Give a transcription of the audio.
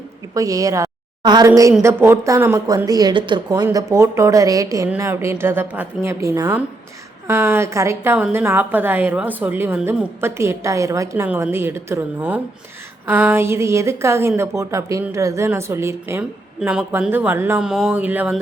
இப்போ ஏற பாருங்கள், இந்த போட் தான் நமக்கு வந்து எடுத்திருக்கோம். இந்த போட்டோட ரேட் என்ன அப்படின்றத பார்த்தீங்க அப்படின்னா கரெக்டாக வந்து 40,000 ரூபா சொல்லி வந்து 38,000 ரூபாய்க்கு நாங்கள் வந்து எடுத்திருந்தோம். இது எதுக்காக இந்த போட் அப்படின்றது நான் சொல்லியிருப்பேன். நமக்கு வந்து வல்லமோ இல்லை வந்து.